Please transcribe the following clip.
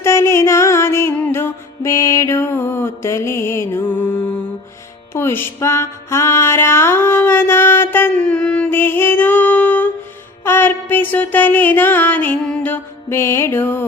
ನಾನಿಂದು ಬೇಡುತ್ತಲೇನು. ಪುಷ್ಪ ಹಾರಾವನ ತಂದಿಹೆನು, ಅರ್ಪಿಸುತ್ತಲೇ ನಾನಿಂದು ಬೇಡು.